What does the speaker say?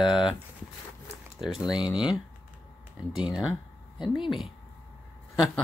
There's Lainey and Dina and Mimi.